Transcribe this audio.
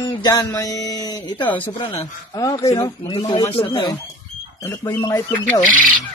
Diyan may ito, sobra na. Ah, okay, no? May mga itlog na, oh. Ano ba yung mga itlog niya, oh?